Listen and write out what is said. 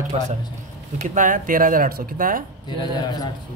Percent. तो कितना आया? 13,800। कितना आया? 13,800।